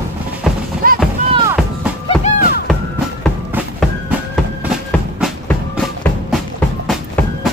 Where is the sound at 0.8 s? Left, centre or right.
Right.